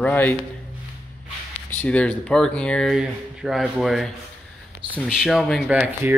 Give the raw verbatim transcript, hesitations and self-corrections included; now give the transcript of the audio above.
Right. See, there's the parking area, driveway, some shelving back here.